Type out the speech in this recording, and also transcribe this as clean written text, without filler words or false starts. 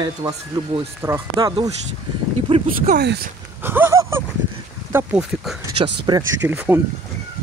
Вас в любой страх. Да, дождь. И припускает. Да пофиг. Сейчас спрячу телефон.